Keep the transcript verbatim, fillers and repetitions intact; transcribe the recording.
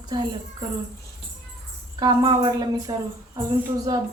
झालं करून, काम आवरलं मी सर्व. अजून तुझं.